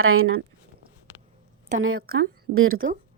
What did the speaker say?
నారాయణన్. తన యొక్క బిరుదు.